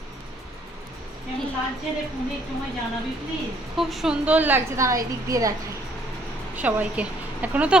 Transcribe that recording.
কেমন লাগছে রে ফোনে একটু আমায় জানাবি প্লিজ। খুব সুন্দর লাগছে, দাঁড়া এদিক দিয়ে দেখাই সবাইকে। এখনো তো।